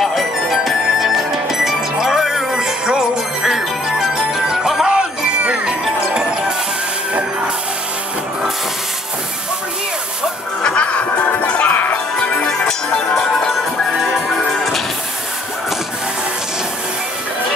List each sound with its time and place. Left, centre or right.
0.0 s music: centre
10.6 s music: left
12.2 s music: centre